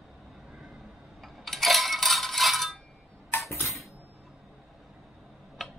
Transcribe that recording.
(no speech)